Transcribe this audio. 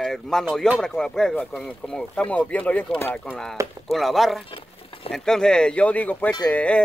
Mano de obra, como estamos viendo bien con la barra. Entonces yo digo pues que